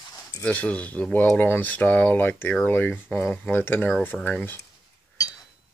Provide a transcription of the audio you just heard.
This is the weld-on style, like the early, well, like the narrow frames.